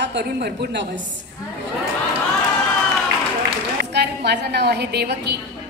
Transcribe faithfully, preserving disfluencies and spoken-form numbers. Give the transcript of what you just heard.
करून भरपूर नवस. नमस्कार, माझं नाव आहे देवकी.